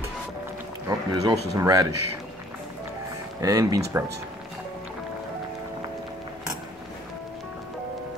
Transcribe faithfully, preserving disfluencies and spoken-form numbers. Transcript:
Oh, there's also some radish and bean sprouts.